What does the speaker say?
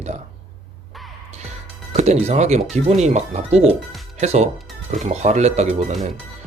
그땐 이상하게 막 기분이 막 나쁘고 해서 그렇게 막 화를 냈다기보다는.